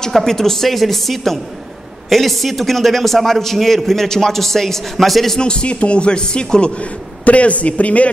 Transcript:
Capítulo 6, eles citam que não devemos amar o dinheiro, 1 Timóteo 6, mas eles não citam o versículo 13, 1